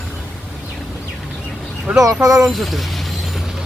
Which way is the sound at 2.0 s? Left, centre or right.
Right.